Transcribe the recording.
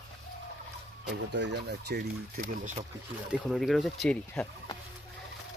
ওর ভেতরে জানা চেরি থেকে সব কিছু। দেখুন ওইদিকে রয়েছে চেরি। হ্যাঁ।